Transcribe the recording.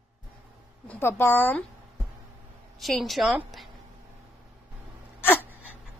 Ba-bomb. Chain chomp.